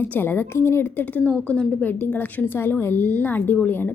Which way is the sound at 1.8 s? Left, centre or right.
Left.